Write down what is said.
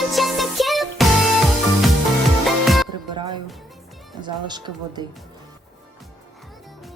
Прибираю залишки води.